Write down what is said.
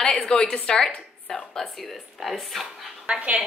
Is going to start, so let's do this. That is so loud. I can't.